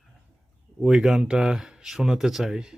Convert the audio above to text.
ওই গানটা শোনাতে চাই।